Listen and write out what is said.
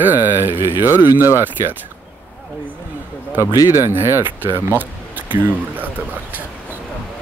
Det gjør underverker. Da blir den helt matt gul etter hvert.